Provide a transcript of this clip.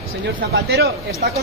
Señor Zapatero, está.